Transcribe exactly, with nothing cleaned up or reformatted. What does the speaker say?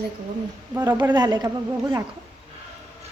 बरोबर झाले का बघ, बघू, दाखव.